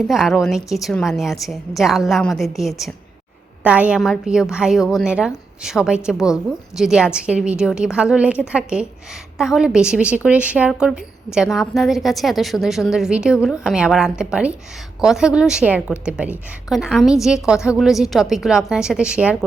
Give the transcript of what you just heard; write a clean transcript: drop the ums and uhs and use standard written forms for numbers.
কিন্তু আরও অনেক কিছুর মানে আছে যা আল্লাহ আমাদের দিয়েছেন। তাই আমার প্রিয় ভাই ও বোনেরা, সবাইকে বলবো, যদি আজকের ভিডিওটি ভালো লেগে থাকে তাহলে বেশি বেশি করে শেয়ার করবেন, যেন আপনাদের কাছে এত সুন্দর সুন্দর ভিডিওগুলো আমি আবার আনতে পারি, কথাগুলো শেয়ার করতে পারি। কারণ আমি যে কথাগুলো, যে টপিকগুলো আপনাদের সাথে শেয়ার